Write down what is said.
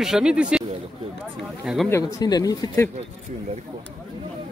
Ishami disi Yagakwiye gutsinda. Yagombye gutsinda niyo ifite. Gutsinda ariko.